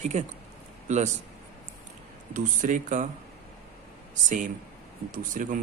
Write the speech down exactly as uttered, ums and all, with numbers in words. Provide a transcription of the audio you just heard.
ठीक है, प्लस दूसरे का सेम, दूसरे को।